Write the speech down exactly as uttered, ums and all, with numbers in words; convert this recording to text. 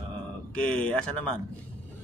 Okay, asa naman?